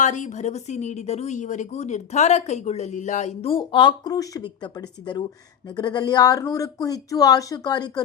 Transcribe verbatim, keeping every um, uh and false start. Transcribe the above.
ಬಾರಿ ಭರವಸೆ ನೀಡಿದರೂ ಈವರೆಗೂ ನಿರ್ಧಾರ ಕೈಗೊಳ್ಳಲಿಲ್ಲ ಎಂದು ಆಕ್ರೋಶ ವ್ಯಕ್ತಪಡಿಸಿದರು. ನಗರದಲ್ಲಿ ಆರುನೂರಕ್ಕೂ ಹೆಚ್ಚು ಆಶಾ ಕಾರ್ಯಕರ್ತರು.